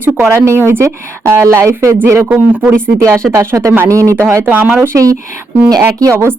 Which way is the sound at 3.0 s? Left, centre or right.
Right.